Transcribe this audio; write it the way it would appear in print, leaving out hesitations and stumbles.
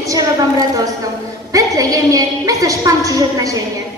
Trzeba wam radosną. W Betlejemie Mesjasz Pan przyszedł na ziemię.